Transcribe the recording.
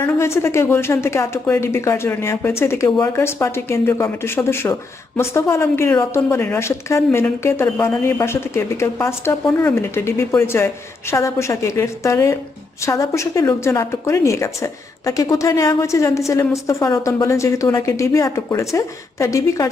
জানানো হয়েছে, তাকে গুলশান থেকে আটক করে ডিবি কার্যালয়ে নেওয়া হয়েছে। এদিকে ওয়ার্কার্স পার্টি কেন্দ্রীয় কমিটির সদস্য মোস্তফা আলমগীর রতন বলেন, রাশেদ খান মেননকে তার বনানীর বাসা থেকে বিকেল 5টা 15 মিনিটে ডিবি পরিচয় সাদা পোশাকে গ্রেফতারে সাদা পোশাকে লোকজন আটক করে নিয়ে গেছে। তাকে কোথায় নেওয়া হয়েছে জানতে চাইলে মোস্তফা রতন বলেন, যেহেতু ওনাকে ডিবি আটক করেছে, তাই ডিবি।